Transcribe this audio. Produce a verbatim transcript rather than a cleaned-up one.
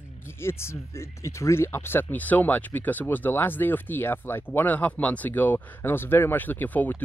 It's it, it really upset me so much because it was the last day of T F like one and a half months ago, and I was very much looking forward to